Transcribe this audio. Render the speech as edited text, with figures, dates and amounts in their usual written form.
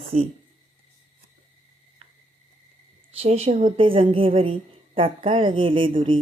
शेष होते जंघेवरी, तात्काळ गेले दुरी.